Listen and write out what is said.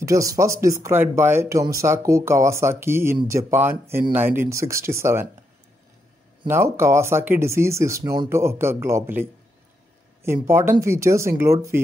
It was first described by Tomosaku Kawasaki in Japan in 1967. Now, Kawasaki disease is known to occur globally. Important features include